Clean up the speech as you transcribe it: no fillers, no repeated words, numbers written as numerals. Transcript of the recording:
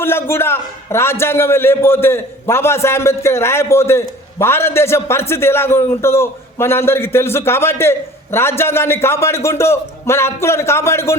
కూడా రాజ్యాంగమే లేకపోతే, బాబాసాహెబ్ అంబేద్కర్ రాయకపోతే భారతదేశ పరిస్థితి ఎలాగ ఉంటుందో మన అందరికీ తెలుసు. కాబట్టి రాజ్యాంగాన్ని కాపాడుకుంటూ మన హక్కులను కాపాడుకుంటూ.